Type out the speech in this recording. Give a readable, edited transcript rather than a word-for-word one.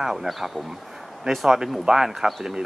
9 นะครับผมในซอยเป็นหมู่บ้านครับจะมี